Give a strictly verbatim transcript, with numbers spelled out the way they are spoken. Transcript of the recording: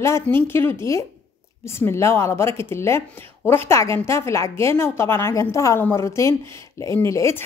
لها اتنين كيلو دقيق، بسم الله وعلى بركة الله. ورحت عجنتها في العجانه، وطبعا عجنتها على مرتين لأن لقيتها.